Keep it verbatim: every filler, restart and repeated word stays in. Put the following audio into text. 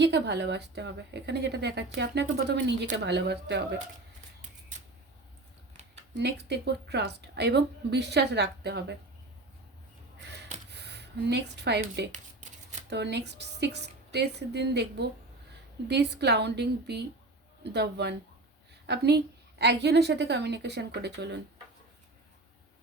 নিজেকে ভালোবাসতে হবে। এখানে যেটা দেখাচ্ছি, আপনাকে প্রথমে নিজেকে ভালোবাসতে হবে। নেক্সট দেখবো ট্রাস্ট এবং বিশ্বাস রাখতে হবে। Next five day, তো next six days দিন দেখবো this clouding be the one. আপনি একজনের সাথে কমিউনিকেশন করে চলুন।